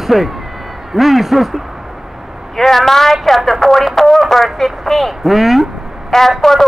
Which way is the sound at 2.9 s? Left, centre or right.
Centre.